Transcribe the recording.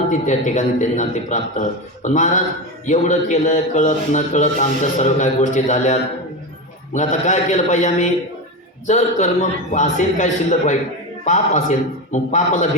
ते त्या ठिकाणी त्यांना ते प्राप्त. पण महाराज, एवढं केलं, कळत न कळत आमच्या सर्व काय गोष्टी झाल्यात. मग आता काय केलं पाहिजे आम्ही? जर कर्म असेल काय शिल्लक वाईट पाप असेल, मग पापाला.